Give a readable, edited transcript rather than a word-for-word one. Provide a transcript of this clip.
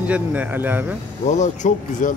Ne Ali abi? Valla çok güzel.